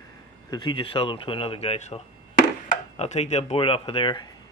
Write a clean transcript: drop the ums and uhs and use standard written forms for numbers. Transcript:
Because he just sells them to another guy, so I'll take that board off of there.